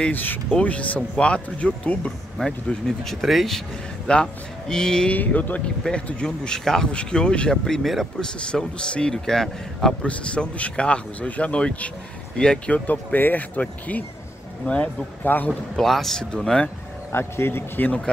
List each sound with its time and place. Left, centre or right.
0.1 s speech: left
2.3 s speech: centre
5.1 s speech: left
15.2 s speech: left
15.7 s speech: centre
17.1 s a man's voice: left